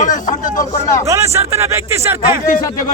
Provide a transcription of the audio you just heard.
দলের স্বার্থে দল করে না। দলের স্বার্থে না, ব্যক্তির স্বার্থে।